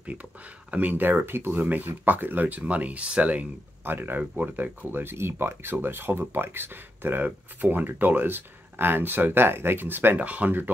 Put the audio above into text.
People. I mean, there are people who are making bucket loads of money selling, I don't know, what do they call those e-bikes or those hoverbikes that are $400. And so that they can spend $100